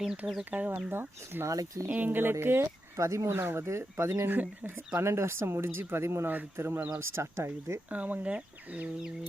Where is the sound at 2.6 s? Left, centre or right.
Right.